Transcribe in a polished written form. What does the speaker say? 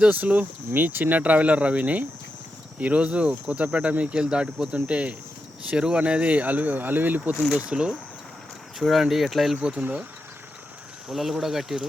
దోస్తులు, మీ చిన్న ట్రావెలర్ రవిని. ఈరోజు కొత్తపేట మీకెళ్ళి దాటిపోతుంటే చెరువు అనేది అలువెళ్ళిపోతుంది దోస్తులు. చూడండి ఎట్లా వెళ్ళిపోతుందో. పొలాలు కూడా కట్టిరు.